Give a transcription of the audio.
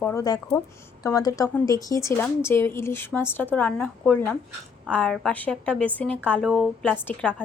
বড় দেখো, তোমাদের তখন দেখিয়েছিলাম যে ইলিশ মাছটা তো রান্না করলাম, আর পাশে একটা বেসিনে কালো প্লাস্টিক রাখা।